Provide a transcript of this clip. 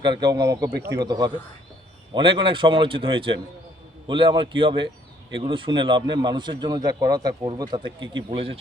সরকারকে এবং আমাকে ব্যক্তিগতভাবে অনেক অনেক সমালোচিত হয়েছে আমি। হলে আমার কী হবে, এগুলো শুনে লাভ নেই। মানুষের জন্য যা করা তা করবো, তাতে কী কী বলেছে।